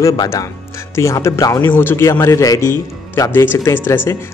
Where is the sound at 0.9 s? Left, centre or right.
Left.